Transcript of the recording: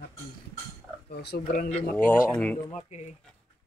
So, sobrang lumaki na siya ng lumaki.